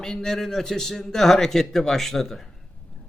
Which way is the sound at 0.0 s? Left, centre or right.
Centre.